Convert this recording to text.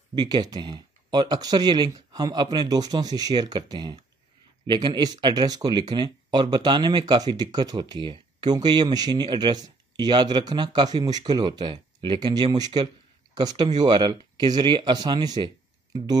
भी कहते हैं और अक्सर ये लिंक हम अपने दोस्तों से शेयर करते हैं, लेकिन इस एड्रेस को लिखने और बताने में काफ़ी दिक्कत होती है क्योंकि ये मशीनी एड्रेस याद रखना काफ़ी मुश्किल होता है। लेकिन ये मुश्किल कस्टम URL के ज़रिए आसानी से दूर।